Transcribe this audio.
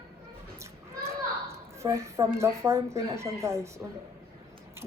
Fresh from the farm ko na siya, guys. Oh.